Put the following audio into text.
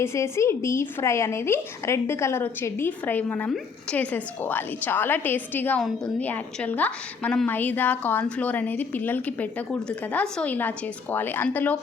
వేసేసి deep fry అనేది red colour వచ్చే డీప్ ఫ్రై మనం చేసేసుకోవాలి. చాలా టేస్టీగా ఉంటుంది. యాక్చువల్గా మనం మైదా కార్న్ఫ్లోర్ అనేది పిల్లలకి పెట్టకూడదు కదా, సో ఇలా చేసుకోవాలి. అంతలో.